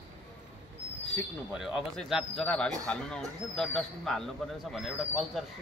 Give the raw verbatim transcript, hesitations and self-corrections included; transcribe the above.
सिक्नु पर्यो। अब चाहिँ जा जथाभावी फाल्नु नहुने रहेछ, डस्टबिनमा हाल्नु पर्ने रहेछ भनेर एउटा कल्चर।